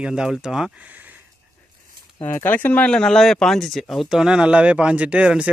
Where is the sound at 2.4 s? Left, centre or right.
Left.